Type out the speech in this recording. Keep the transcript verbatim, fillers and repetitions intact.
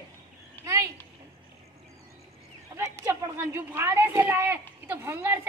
नहीं। अबे चपड़ गंजू भाड़े से लाए, ये तो भंगार से।